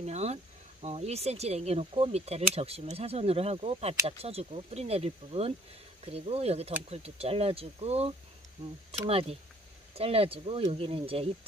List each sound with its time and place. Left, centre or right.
0.0 s insect: right
0.8 s speech: right